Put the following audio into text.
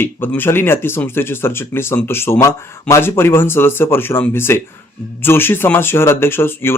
पद्मशाली ज्ञाती संस्थेचे सरचिटणीस संतोष सोमा, माजी परिवहन सदस्य परशुराम भिसे, जोशी समाज शहर अध्यक्ष.